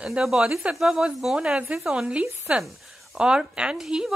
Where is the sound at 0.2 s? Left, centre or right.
Centre.